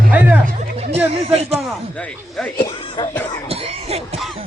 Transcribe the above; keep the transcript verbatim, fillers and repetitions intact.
ஐயா, இங்கே மீஸ் அடிப்பாங்க. டேய் டேய்.